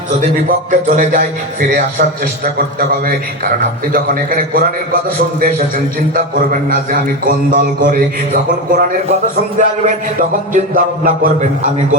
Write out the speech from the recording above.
যদি বিপক্ষে চলে যায় ফিরে আসার চেষ্টা করতে হবে। কারণ আপনি যখন এখানে কোরআনের কথা শুনতে এসেছেন, চিন্তা করবেন না যে আমি কোন দল করি। যখন কোরআনের কথা শুনতে আসবেন তখন চিন্তা ভাবনা করবেন আমি।